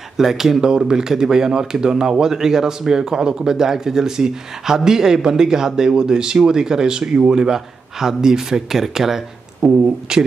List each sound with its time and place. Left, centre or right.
0.2 s speech: centre